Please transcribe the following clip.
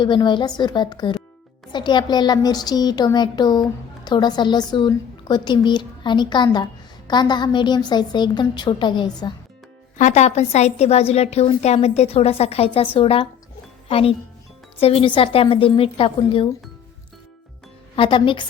बनवायला सुरुवात करू. त्यासाठी आपल्याला मिरची, टोमॅटो, थोडासा लसूण, कोथिंबीर आणि कांदा. कांदा हा मीडियम साईजचा एकदम छोटा घ्यायचा. आता आपण साहित्य बाजूला ठेवून त्यामध्ये थोडासा खायचा सोडा आणि चवीनुसार त्यामध्ये मीठ टाकून घेऊ. आता मिक्स.